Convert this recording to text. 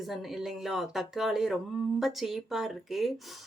இல்லைங்களா? தக்காளி ரொம்ப சீப்பாக இருக்குது.